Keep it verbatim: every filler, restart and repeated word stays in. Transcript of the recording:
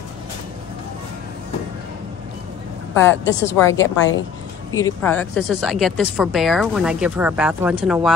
But this is where I get my beauty products. This is, I get this for Bear when I give her a bath once in a while.